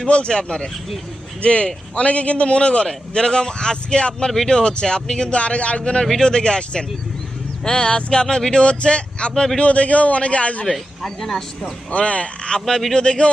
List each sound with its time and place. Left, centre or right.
0.3 s a man's voice: left
2.8 s speech: left
5.3 s a man's voice: left
9.6 s a man's voice: left
10.7 s speech: centre
11.9 s a man's voice: left
12.5 s a man's voice: left